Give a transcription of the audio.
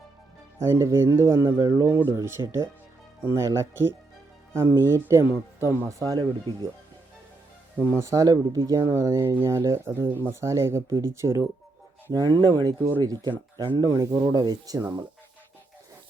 അതിന്റെ വെന്ത് വന്ന വെള്ളവും കൂടി ഒഴിച്ചിട്ട് ഒന്ന് ഇളക്കി ആ മീറ്റ് മൊത്തം മസാല പിടിപ്പിക്കുക. അപ്പോൾ മസാല പിടിപ്പിക്കുക എന്ന് പറഞ്ഞു കഴിഞ്ഞാൽ അത് മസാലയൊക്കെ പിടിച്ചൊരു 2 മണിക്കൂർ ഇരിക്കണം. 2 മണിക്കൂറൂടെ വെച്ച് നമ്മൾ.